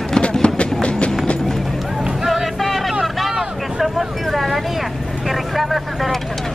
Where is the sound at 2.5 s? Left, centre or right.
Centre.